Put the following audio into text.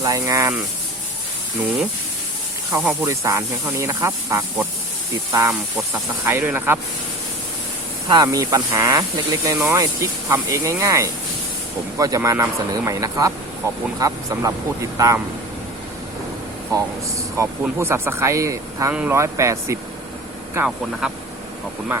รายงาน หนู เข้าห้องผู้โดยสารเพียงเท่านี้นะครับฝากกดติดตามกด Subscribe ด้วยนะครับ ถ้ามีปัญหาเล็กๆ น้อยๆทริคทำเองง่าย ๆ ผมก็จะมานำเสนอใหม่นะครับ ขอบคุณครับสำหรับผู้ติดตาม ขอบคุณผู้ Subscribe ทั้ง 189 คนนะครับ ขอบคุณมาก